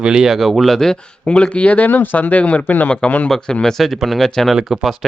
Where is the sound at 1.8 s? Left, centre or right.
Left.